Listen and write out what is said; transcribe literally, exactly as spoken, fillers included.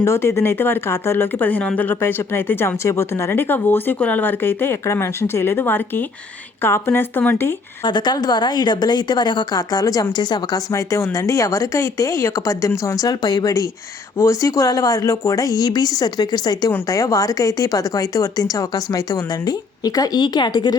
రెండో తేదీన అయితే వారి ఖాతాల్లోకి పదిహేను వందల రూపాయల చొప్పున అయితే జమ చేయబోతున్నారండి. ఇక ఓసీ కులాల వారికి అయితే ఎక్కడ మెన్షన్ చేయలేదు. వారికి కాపు నేస్తం వంటి పథకాల ద్వారా ఈ డబ్బులు అయితే వారి యొక్క ఖాతాలో జమ చేసే అవకాశం అయితే ఉందండి. ఎవరికైతే ఈ యొక్క పద్దెనిమిది సంవత్సరాలు పైబడి ఓసీ కులాల వారిలో కూడా ఈబీసీ సర్టిఫికేట్స్ అయితే ఉంటాయో వారికైతే ఈ పథకం అయితే వర్తించే అవకాశం అయితే ఉందండి. ఇక ఈ కేటగిరీ.